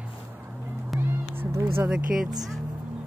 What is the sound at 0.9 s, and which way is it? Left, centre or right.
Cat, right.